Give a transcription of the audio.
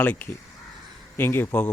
நாளைக்கு எங்கே போக?